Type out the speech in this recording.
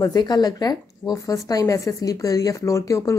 मज़े का लग रहा है। वो फर्स्ट टाइम ऐसे स्लीप कर रही है फ्लोर के ऊपर।